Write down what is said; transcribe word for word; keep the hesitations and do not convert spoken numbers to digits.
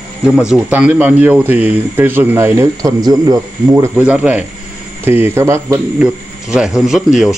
Nhưng mà dù tăng đến bao nhiêu thì cây rừng này nếu thuần dưỡng được, mua được với giá rẻ thì các bác vẫn được rẻ hơn rất nhiều.